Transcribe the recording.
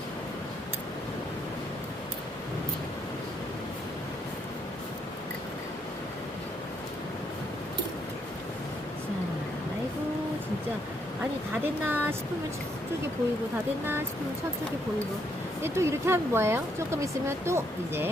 자, 아이고 진짜 아니 다 됐나 싶으면 저쪽에 보이고 다 됐나 싶으면 저쪽에 보이고. 근데 또 이렇게 하면 뭐예요? 조금 있으면 또 이제.